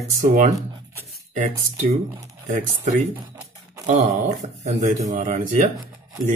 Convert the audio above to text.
X1, X2, X3 are എന്തായിട്ട് മാറാണ് ചെയ്യുക?